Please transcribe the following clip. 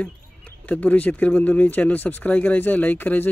तत्पूर्वी शेतकरी बंधूंनी चॅनल सबस्क्राईब करायचं आहे, लाईक करायचं.